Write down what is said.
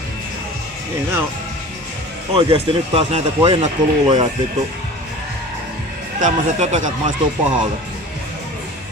Niin, nää on oikeesti nyt taas näitä kun ennakkoluuloja, että vittu tämmöiset ötökät maistuu pahalta.